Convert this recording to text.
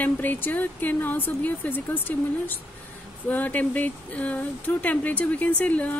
Temperature can also be a physical stimulus. Through temperature we can say